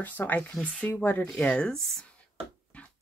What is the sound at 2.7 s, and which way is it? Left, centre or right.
Dog, centre.